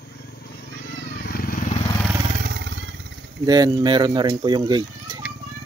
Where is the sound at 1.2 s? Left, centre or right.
Left.